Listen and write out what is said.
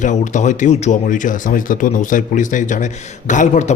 ઉડતા હોય તેવું જોવા મળ્યું છે. અસામાજિક તત્વો નવસારી પોલીસને જાણે ગાલ પર.